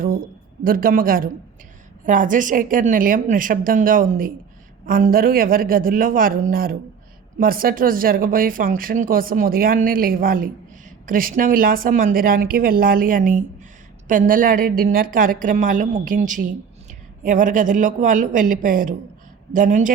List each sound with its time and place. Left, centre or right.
0.6 s speech: right